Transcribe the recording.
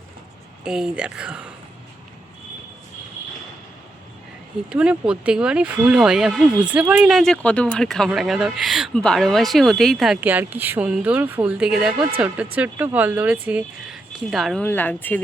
এই দেখো, একটু মানে প্রত্যেকবারই ফুল হয়, আমি বুঝতে পারি না যে কতবার কামরাঙা ধর, 12 মাসে হতেই থাকে। আর কি সুন্দর ফুল থেকে দেখো ছোট্ট ছোট্ট ফল ধরেছে, কি দারুণ লাগছে।